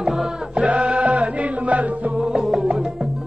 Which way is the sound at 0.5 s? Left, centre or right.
Right.